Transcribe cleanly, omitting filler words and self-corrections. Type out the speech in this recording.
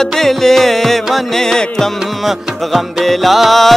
دې لیونی کړم، غم دې لا.